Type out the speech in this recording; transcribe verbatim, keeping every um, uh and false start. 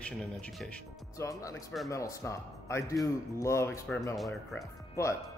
And education. So I'm not an experimental snob. I do love experimental aircraft, but